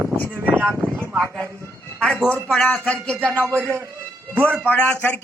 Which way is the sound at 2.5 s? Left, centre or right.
Centre.